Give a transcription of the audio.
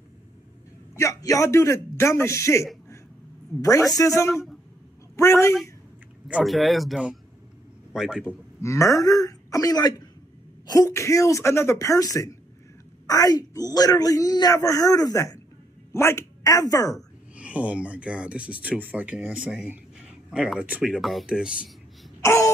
Y'all do the dumbest shit. Racism? Really? Okay, it's dumb. White people. Murder? I mean, like, who kills another person? I literally never heard of that. Like, ever. Oh my God, this is too fucking insane. I gotta tweet about this. Oh!